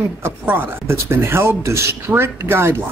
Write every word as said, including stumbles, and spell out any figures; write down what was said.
A product that's been held to strict guidelines.